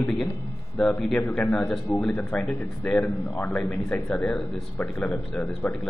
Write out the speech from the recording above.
Begin. The PDF you can just Google it and find it. It's there in online, many sites are there. This particular.